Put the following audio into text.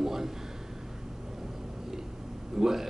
One.